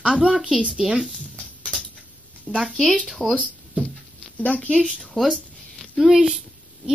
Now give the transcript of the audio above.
A doua chestie, dacă ești host, nu ești.